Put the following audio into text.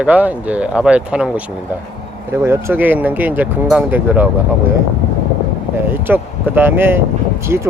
가 이제 아바이 타는 곳입니다. 그리고 이쪽에 있는 게 이제 금강대교라고 하고요. 예, 이쪽 그 다음에 뒤로.